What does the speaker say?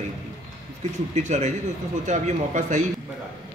थी, उसकी छुट्टी चल रही थी, तो उसने सोचा अब ये मौका सही।